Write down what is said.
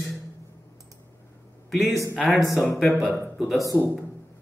Please add some pepper to the soup.